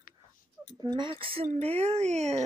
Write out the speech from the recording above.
Maximilian.